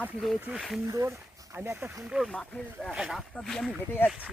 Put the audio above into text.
মাঠ রয়েছে সুন্দর। আমি একটা সুন্দর মাঠের রাস্তা দিয়ে আমি হেঁটে যাচ্ছি।